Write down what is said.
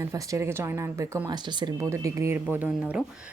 ನಾನು ಫಸ್ಟ್ ಇಯರ್ಗೆ ಜಾಯ್ನ್ ಆಗಬೇಕು, ಮಾಸ್ಟರ್ಸ್ ಇರ್ಬೋದು, ಡಿಗ್ರಿ ಇರ್ಬೋದು ಅನ್ನೋರು.